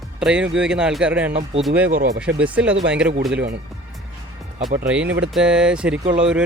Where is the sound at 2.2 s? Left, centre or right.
Centre.